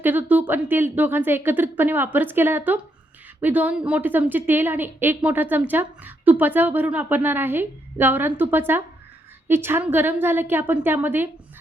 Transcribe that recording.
शक्यतो तूप आणि तेल दोघांचा एकत्रितपणे वापरच केला जातो. मी 2 मोठे चमचे तेल आणि 1 मोठा चमचा तुपाचा भरून वापरणार आहे, गावरान तुपाचा. हे छान गरम झालं की आपण त्यामध्ये